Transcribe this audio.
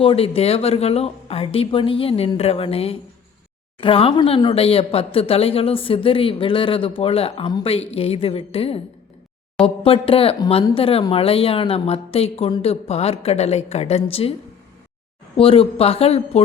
கோடி தேவர்களும் அடிபணிய நின்றவனே. ராவணனுடைய 10 தலைகளும் சிதறி விழுறது போல அம்பை எய்துவிட்டு ஒப்பற்ற மந்திர மலையான மத்தை கொண்டு பாற்கடலை கடைஞ்சு ஒரு பகல்.